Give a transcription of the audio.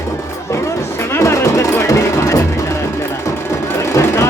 क्षणोक्षणाला रंगत वाढलेली पाहायला मिळणार आहे आपल्याला. रंगतदार.